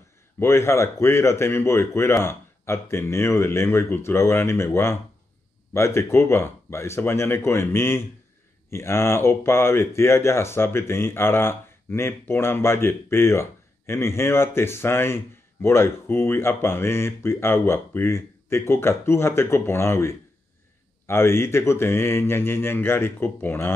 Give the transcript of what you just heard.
Mbo'eharakuéra, temimbo'ekuéra Ateneo de Lengua y Cultura Guaranimegua. Mba'etekópa, mba'éichapa ñaneko'ẽmi, hi'ã opavavetéa jahasa peteĩ ára neporãmbajepéva, henyhẽva tesãi, mborayhu, vy'apavẽ, py'aguapy, tekokatu ha tekoporãgui. Avei tekotevẽ ñañeñangareko porã.